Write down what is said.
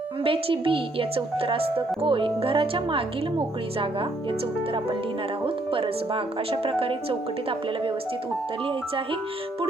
आंब्याची बी याचं उत्तर असतं कोय. घराच्या मागील मोकळी जागा याचं उत्तर आपण लिहिणार आहोत परसबाग. अशा प्रकारे चौकटीत आपल्याला व्यवस्थित उत्तर लिहायचं आहे.